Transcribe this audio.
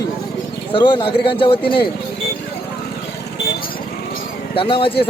सर्व नागरिकांच्या वतीने त्यांना माझी.